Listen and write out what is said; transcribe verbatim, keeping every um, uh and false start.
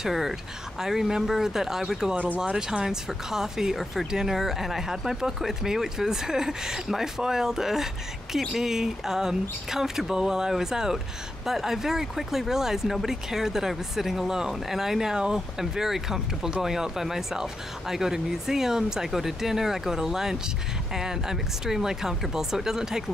I remember that I would go out a lot of times for coffee or for dinner, and I had my book with me, which was my foil to keep me um, comfortable while I was out. But I very quickly realized nobody cared that I was sitting alone, and I now am very comfortable going out by myself. I go to museums, I go to dinner, I go to lunch, and I'm extremely comfortable. So it doesn't take